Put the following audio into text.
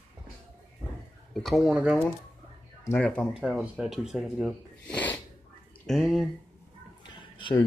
The corn are going. And I gotta find my towel just had 2 seconds ago. And show you.